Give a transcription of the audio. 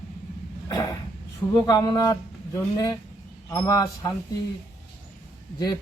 শুভকামনার জন্যে আমার শান্তি যে।